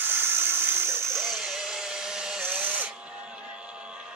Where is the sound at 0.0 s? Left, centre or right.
Right.